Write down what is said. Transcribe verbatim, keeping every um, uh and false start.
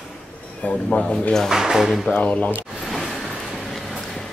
Man kan, ja, poi din pa aw lang.